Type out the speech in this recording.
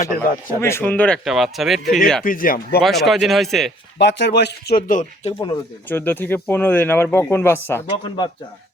বাচ্চা। খুবই সুন্দর একটা বাচ্চা, রেড ফ্রিজিয়ান। ফ্রিজিয়ান। বয়স কয়দিন হয়েছে? বাচ্চার বয়স 14 থেকে 15 দিন। 14 থেকে 15 দিন, আবার বকন বাচ্চা। বকন বাচ্চা।